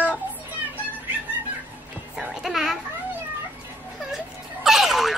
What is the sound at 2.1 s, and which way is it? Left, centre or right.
Music, centre.